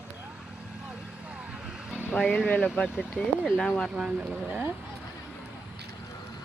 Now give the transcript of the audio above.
வயல் வேலை பார்த்துட்டு எல்லாம் வர்றாங்கள.